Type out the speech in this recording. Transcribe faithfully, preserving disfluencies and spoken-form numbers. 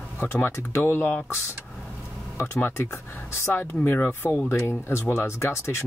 Automatic door locks, automatic side mirror folding, as well as gas station.